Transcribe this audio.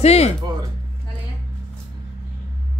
Sí. Pobre. Dale ya.